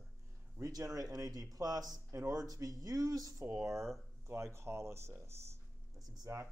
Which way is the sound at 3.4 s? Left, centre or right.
Right.